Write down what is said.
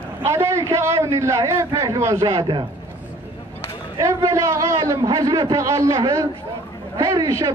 Aleyke avnillah ey pehlivanzade. Evvela alım Hazreti Allah'ı her işe.